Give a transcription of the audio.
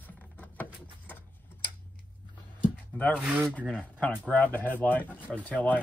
And that removed, you're gonna kind of grab the headlight or the tail light.